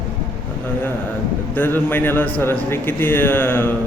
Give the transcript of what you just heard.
दर महिन्याला सरासरी किती?